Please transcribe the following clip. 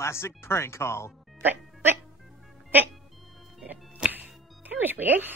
Classic prank call. But, that was weird.